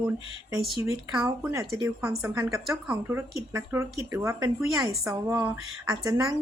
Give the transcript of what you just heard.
ในชีวิตเขาคุณอาจจะดีลความสัมพันธ์กับเจ้าของธุรกิจนักธุรกิจ หรือว่าเป็นผู้ใหญ่สวอาจจะนั่ง